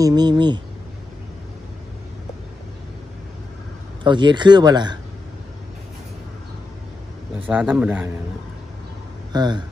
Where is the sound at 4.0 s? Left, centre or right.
Centre.